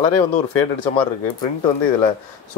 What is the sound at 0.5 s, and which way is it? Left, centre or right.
Speech, left.